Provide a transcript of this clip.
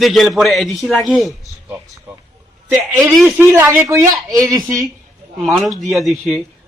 গেলে পরে এডিসি লাগে। তে এডিসি লাগে কইয়া এডিসি মানুষ দিয়া দিছে।